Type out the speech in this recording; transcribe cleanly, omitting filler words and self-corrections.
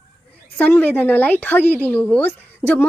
संवेदनालाई ठगिदिनुहोस् जो।